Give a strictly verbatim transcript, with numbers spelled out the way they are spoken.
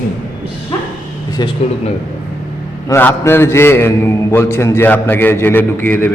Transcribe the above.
হ্যাঁ? শেষ করুক না। মানে আপনার যে উম, বলছেন যে আপনাকে জেলে ঢুকিয়ে দেবে।